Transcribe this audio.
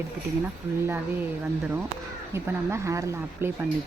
எடுத்துட்டிங்கன்னா ஃபுல்லாகவே வந்துடும். இப்போ நம்ம ஹேரில் அப்ளை பண்ணி.